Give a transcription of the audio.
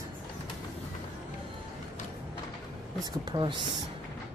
This good purse.